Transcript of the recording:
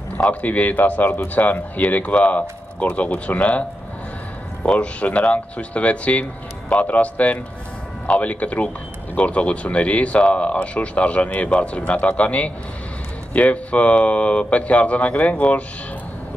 Ակտիվ երիտասարդության երեկվա գործողությունը, որ նրանք ցույց տվեցին, պատրաստ են ավելի կտրուկ գործողությունների, սա անշուշտ արժանի է բարձր գնահատականի, եւ պետք է արձանագրենք, որ